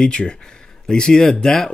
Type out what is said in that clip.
Feature. You see that? That